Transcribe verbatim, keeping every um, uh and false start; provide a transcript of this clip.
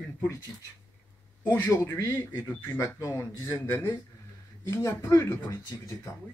Une politique. Aujourd'hui, et depuis maintenant une dizaine d'années, il n'y a plus de politique d'État.